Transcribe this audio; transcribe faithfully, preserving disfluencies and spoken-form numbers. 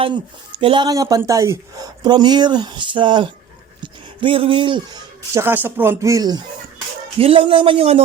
Kailangan niya pantay. From here sa rear wheel, tsaka sa front wheel. Yun lang naman yung ano.